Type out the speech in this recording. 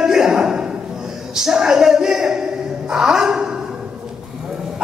درهم. سألني عن.